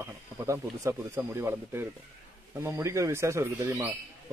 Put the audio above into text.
அப்பதான் புதுசா புதுசா முடி வளர்ந்துட்டே இருக்கும். நம்ம முடிக்கு ஒரு விசேஷம் இருக்கு தெரியுமா?